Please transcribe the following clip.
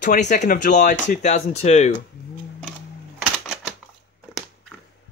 22nd of July 2002.